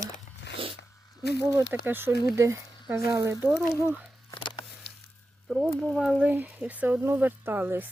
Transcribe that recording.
Ну, було таке, що люди казали дорого, пробували і все одно вертались.